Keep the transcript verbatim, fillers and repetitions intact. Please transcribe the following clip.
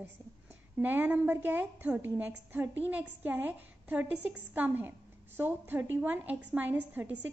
से। नया नंबर क्या है? Thirteen x. Thirteen x क्या है? थर्टी सिक्स कम है, so thirty one x minus thirty six.